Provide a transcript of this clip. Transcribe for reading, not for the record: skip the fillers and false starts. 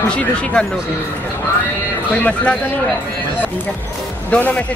खुशी खुशी कर लोगे, कोई मसला तो नहीं है? ठीक है, दोनों में से।